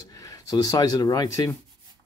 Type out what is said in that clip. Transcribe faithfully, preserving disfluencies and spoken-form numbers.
So the size of the writing.